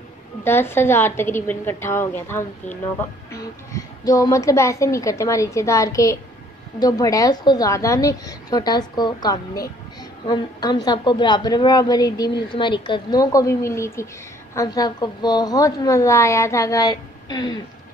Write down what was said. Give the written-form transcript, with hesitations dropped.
10,000 तकरीबन इकट्ठा हो गया था हम तीनों को। जो मतलब ऐसे नहीं करते हमारे रिश्तेदार के, जो बड़ा है उसको ज़्यादा नहीं, छोटा उसको कम नहीं। हम सबको बराबर बराबर ईदी मिली थी, हमारी कज़नों को भी मिली थी। हम सबको बहुत मज़ा आया था घर।